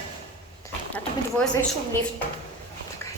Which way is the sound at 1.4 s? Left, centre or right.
Centre.